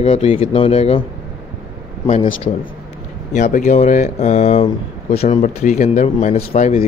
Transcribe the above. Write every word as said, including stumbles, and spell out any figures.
तो ये कितना हो जाएगा? Minus twelve. यहाँ पे क्या हो रहा है, question number three के अंदर minus five is.